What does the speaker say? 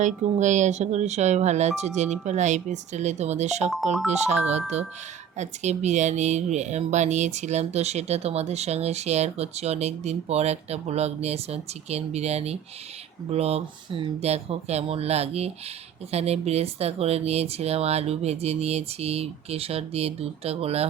আলাইকুম গাই, আশা করি সবাই ভালো আছো। জেনিফার লাইফ স্টাইলে তোমাদের সকলকে স্বাগত। আজকে বিরিয়ানি বানিয়েছিলাম, তো সেটা তোমাদের সঙ্গে শেয়ার করছি। অনেক দিন পর একটা ব্লগ নিয়ে আসলাম, চিকেন বিরিয়ানি ব্লগ। দেখো কেমন লাগে। এখানে বেরেস্তা করে নিয়েছিলাম, আলু ভেজে নিয়েছি, কেশর দিয়ে দুধটা গোলা।